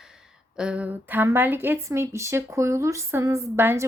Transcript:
Tembellik etmeyip işe koyulursanız bence.